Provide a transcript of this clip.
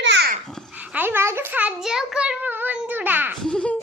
আমি মাকে সাহায্য করবো বন্ধুরা।